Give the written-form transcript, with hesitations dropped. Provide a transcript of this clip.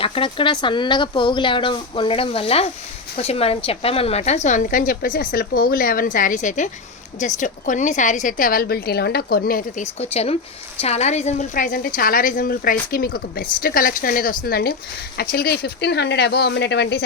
అక్కడక్కడ సన్నగా పోగు లేవడం ఉండడం వల్ల కొంచెం మనం చెప్పామన్నమాట. సో అందుకని చెప్పేసి అసలు పోగు లేవని శారీస్ అయితే జస్ట్ కొన్ని శారీస్ అయితే అవైలబిలిటీలో ఉంటే కొన్ని అయితే తీసుకొచ్చాను. చాలా రీజనబుల్ ప్రైస్ అంటే చాలా రీజనబుల్ ప్రైస్కి మీకు ఒక బెస్ట్ కలెక్షన్ అనేది వస్తుందండి. యాక్చువల్గా ఈ 1500 అబోవ్ అమ్మినటువంటి.